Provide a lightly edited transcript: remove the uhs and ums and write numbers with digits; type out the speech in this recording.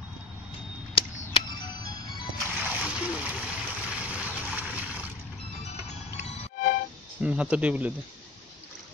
ହାତ ଟିକେ ବୁଲେଇ ଦେ।